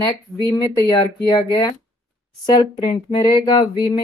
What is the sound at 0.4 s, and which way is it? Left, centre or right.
Speech, centre.